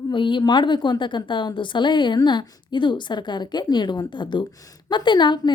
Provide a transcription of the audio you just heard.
ಈ ಮಾಡಬೇಕು ಅಂತಕ್ಕಂಥ ಒಂದು ಸಲಹೆಯನ್ನು ಇದು ಸರ್ಕಾರಕ್ಕೆ ನೀಡುವಂಥದ್ದು. ಮತ್ತು ನಾಲ್ಕನೇ.